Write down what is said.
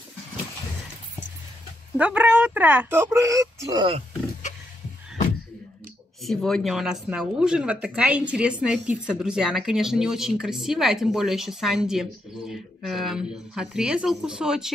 Доброе утро! Доброе утро! Сегодня у нас на ужин вот такая интересная пицца, друзья. Она, конечно, не очень красивая, тем более еще Санди отрезал кусочек.